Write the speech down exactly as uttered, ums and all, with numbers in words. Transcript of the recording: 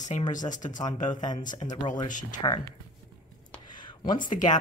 Same resistance on both ends, and the roller should turn. Once the gap